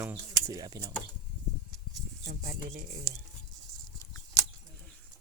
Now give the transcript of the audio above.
ลงเสื้อพี่น้อง น้ำพัดเรื่อยๆ